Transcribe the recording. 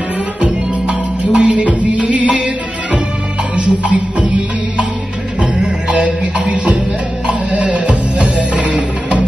حلوين كتير، أنا شفت كتير، لكن بجمالك ما لقيت.